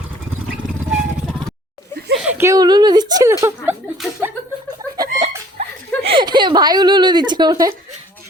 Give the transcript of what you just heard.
কে উলুলু দিচ্ছিল? ভাই উলুলু দিচ্ছিল মনে হয়।